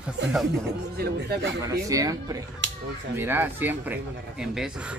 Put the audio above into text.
Si le gusta el Pero siempre, mira, siempre, en veces.